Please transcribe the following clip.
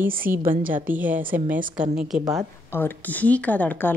सी बन जाती है ऐसे मैश करने के बाद। और घी का तड़का।